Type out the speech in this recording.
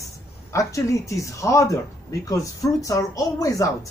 Actually, it is harder because fruits are always outside.